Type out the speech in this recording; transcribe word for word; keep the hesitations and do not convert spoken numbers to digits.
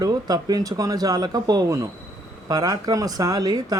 తప్పించుకొనజాలక పోవును. పరాక్రమశాలి.